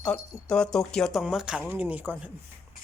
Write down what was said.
เอาแต่ว่าโตเกียวต้องมาขังอยู่นี่ก่อนครับ